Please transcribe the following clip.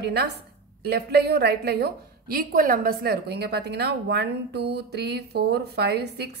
அப்படின்னா லெஃப்ட்லையும் ரைட்லையும் ஈக்குவல் நம்பர்ஸில் இருக்கும். இங்கே பார்த்தீங்கன்னா 1 2 3 4 5 6.